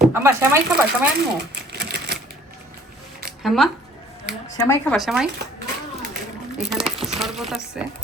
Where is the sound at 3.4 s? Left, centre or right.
Centre.